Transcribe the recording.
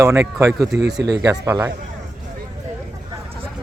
অনেক ক্ষয়ক্ষতি হয়েছিল এই গাছপালায়।